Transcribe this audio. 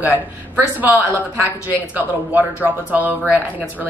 Good. First of all, I love the packaging. It's got little water droplets all over it. I think it's really